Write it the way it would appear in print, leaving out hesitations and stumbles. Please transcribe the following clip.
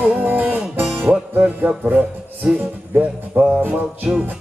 Вот только про себя помолчу.